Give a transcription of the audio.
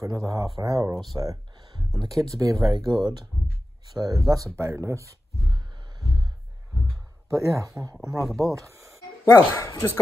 For another half an hour or so. And the kids are being very good, so that's a bonus. But yeah, well, I'm rather bored. Well, just got